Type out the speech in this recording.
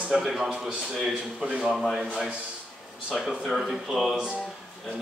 Stepping onto a stage and putting on my nice psychotherapy clothes. And